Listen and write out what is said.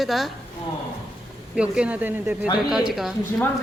다? 몇 개나 되는데 배달까지가. 심심한데.